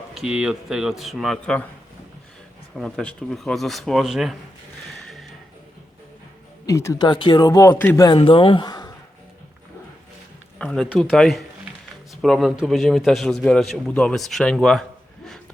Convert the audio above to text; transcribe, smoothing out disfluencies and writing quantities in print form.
Od tego trzymaka. Samo też tu wychodzą sworznie. I tu takie roboty będą. Ale tutaj jest problem, tu będziemy też rozbierać obudowę sprzęgła.